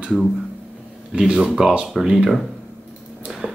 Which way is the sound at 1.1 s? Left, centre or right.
Centre.